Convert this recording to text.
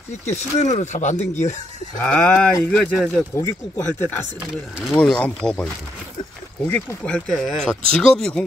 이렇게 수전으로 다 만든 게요. 아, 이거 저 고기 굽고 할 때 다 쓰는 거야. 이거 한번 봐봐, 이거. 고기 굽고 할 때. 자, 직업이.